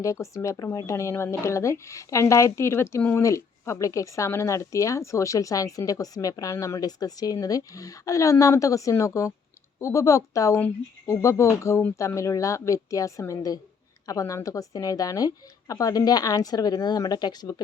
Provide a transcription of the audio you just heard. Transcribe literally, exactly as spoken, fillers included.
Question പേപ്പറുമായിട്ടാണ് ഞാൻ വന്നിട്ടുള്ളത്. രണ്ടായിരത്തി ഇരുപത്തി മൂന്നിൽ പബ്ലിക് എക്സാമിന് നടത്തിയ സോഷ്യൽ സയൻസിന്റെ ക്വസ്റ്റ്യൻ പേപ്പറാണ് നമ്മൾ ഡിസ്കസ് ചെയ്യുന്നത്. അതിലൊന്നാമത്തെ ക്വസ്റ്റ്യൻ നോക്കൂ, ഉപഭോക്താവും ഉപഭോഗവും തമ്മിലുള്ള വ്യത്യാസം എന്ത്? അപ്പോൾ ഒന്നാമത്തെ ക്വസ്റ്റ്യൻ ഇതാണ്. അപ്പോൾ അതിന്റെ ആൻസർ വരുന്നത് നമ്മുടെ ടെക്സ്റ്റ് ബുക്കിൽ.